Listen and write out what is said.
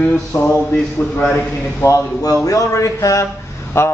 Solve this quadratic inequality? Well, we already have